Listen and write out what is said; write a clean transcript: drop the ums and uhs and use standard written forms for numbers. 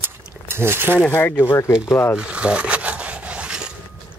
It's kind of hard to work with gloves, but.